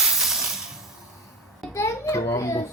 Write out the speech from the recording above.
Neden Kıvam bu.